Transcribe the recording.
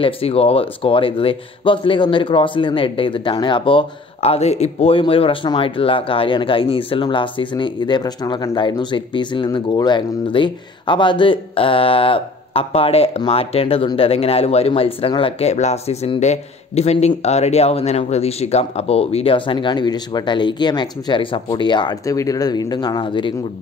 FC Goa score ചെയ്തത്. ബോക്സിലേക്ക് വന്നൊരു ക്രോസിൽ നിന്ന് ഹെഡ് ചെയ്തിട്ടാണ്. അപ്പോൾ അത് ഇപ്പോഴും ഒരു പ്രശ്നമായിട്ടുള്ള കാര്യമാണ്. കഴിഞ്ഞ സീസണിലും ബ്ലാസ്റ്റേഴ്സിന് ഇതേ പ്രശ്നങ്ങളൊക്കെ ഉണ്ടായിരുന്നു, സെറ്റ് പീസിൽ നിന്ന് ഗോൾ വാങ്ങുന്നത്. അപ്പോൾ അത് അപ്പാടെ മാറ്റേണ്ടതുണ്ട്. അതെങ്ങനെയായാലും വരും മത്സരങ്ങളിലൊക്കെ ബ്ലാസ്റ്റേഴ്സിന്റെ ഡിഫെൻഡിങ് റെഡി ആവുമെന്ന് നമുക്ക് പ്രതീക്ഷിക്കാം. അപ്പോൾ വീഡിയോ അവസാനിക്കാണ്. വീഡിയോ ഇഷ്ടപ്പെട്ടാൽ ലൈക്ക് ചെയ്യുക, മാക്സിമം ഷെയർ ചെയ്ത് സപ്പോർട്ട് ചെയ്യുക. അടുത്ത വീഡിയോയിലൂടെ വീണ്ടും കാണാം. അതുവരേക്കും ഗുഡ്.